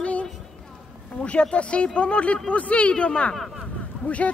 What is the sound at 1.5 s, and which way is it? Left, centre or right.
Speech, left.